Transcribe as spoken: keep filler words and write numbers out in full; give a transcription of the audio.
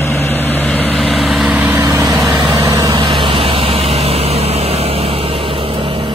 (no speech)